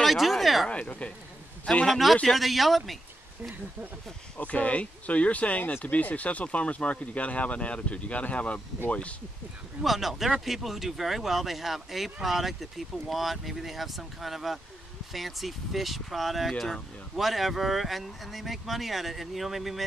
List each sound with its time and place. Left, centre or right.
0.0 s a sound: centre
0.7 s speech: left
1.9 s speech: centre
4.4 s speech: left
9.8 s speech: centre